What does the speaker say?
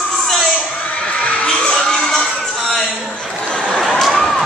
To say, we love you long time.